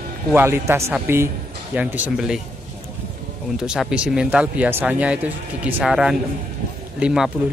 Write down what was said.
Kualitas sapi yang disembelih. Untuk sapi simental biasanya itu di kisaran 55